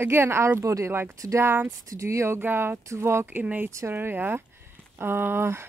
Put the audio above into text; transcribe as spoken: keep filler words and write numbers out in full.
Again, our body, like to dance, to do yoga, to walk in nature, yeah. Uh,